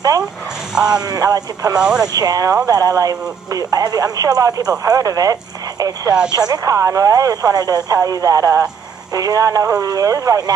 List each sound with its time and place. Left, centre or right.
0.9 s speech: right
1.8 s speech: centre
2.1 s speech: right
9.1 s speech: right